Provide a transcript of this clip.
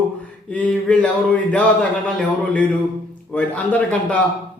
ఈ వీళ్ళు ఎవరు, ఈ దేవతాగణాలు ఎవరూ లేరు. అందరికంట.